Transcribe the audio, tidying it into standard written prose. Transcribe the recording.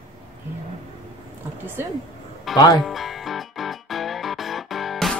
And talk to you soon. Bye.